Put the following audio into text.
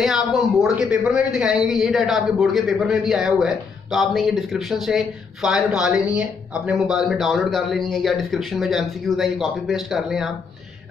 आपको हम बोर्ड के पेपर में भी दिखाएंगे कि ये डाटा आपके बोर्ड के पेपर में भी आया हुआ है। तो आपने ये डिस्क्रिप्शन से फाइल उठा लेनी है, अपने मोबाइल में डाउनलोड कर लेनी है, या डिस्क्रिप्शन में जो MCQs हैं ये कॉपी पेस्ट कर लें आप।